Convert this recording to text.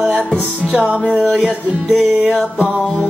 At the sawmill yesterday up on